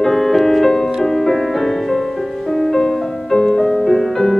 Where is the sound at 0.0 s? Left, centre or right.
Centre.